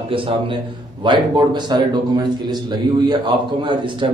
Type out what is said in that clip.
आपके सामने white board पे सारे डॉक्यूमेंट्स की लिस्ट लगी हुई है। आपको मैं आज स्टेप